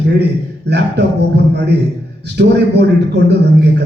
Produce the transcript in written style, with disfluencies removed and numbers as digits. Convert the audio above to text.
ಹೇಳಿ laptop open ಮಾಡಿ story board ಇಟ್ಕೊಂಡು ನನಗೆ.